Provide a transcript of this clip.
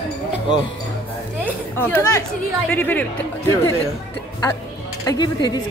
Oh. Can I? Very, very. There. I give daddy's.